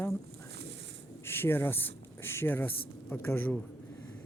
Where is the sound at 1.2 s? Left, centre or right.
Left.